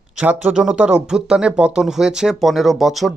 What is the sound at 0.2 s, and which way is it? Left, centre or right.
Speech, right.